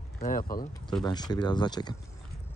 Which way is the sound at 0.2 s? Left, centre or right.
Left.